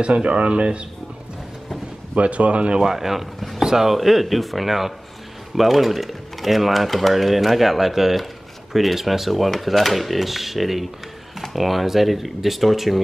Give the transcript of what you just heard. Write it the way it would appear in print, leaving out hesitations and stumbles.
600 RMS, but 1200 watt amp. So it'll do for now. But I went with the inline converter, and I got like a pretty expensive one because I hate this shitty ones that it distort your